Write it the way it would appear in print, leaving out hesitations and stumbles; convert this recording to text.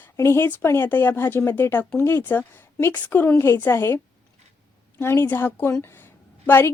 आणि हेच पाणी आता या भाजीमध्ये टाकून घ्यायचं, मिक्स करून घ्यायचं आहे आणि झाकून बारीक.